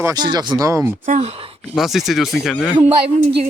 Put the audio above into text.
Başlayacaksın, tamam mı? Tamam. Nasıl hissediyorsun kendini? Maymun gibi.